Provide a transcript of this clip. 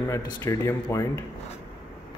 At Stadium Point.